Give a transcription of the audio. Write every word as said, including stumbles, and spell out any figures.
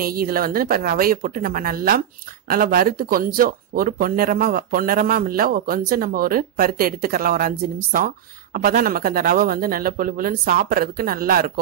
நெய் இதில் வந்து இப்போ ரவையை போட்டு நம்ம நல்லா நல்லா வறுத்து கொஞ்சம் ஒரு பொன்னிறமாக, பொன்னிறமாக இல்லை, கொஞ்சம் நம்ம ஒரு வறுத்து எடுத்துக்கலாம் ஒரு அஞ்சு நிமிஷம். அப்போ தான் நமக்கு அந்த ரவை வந்து நல்லா பொழு பொழுன்னு சாப்பிட்றதுக்கு நல்லா இருக்கும்.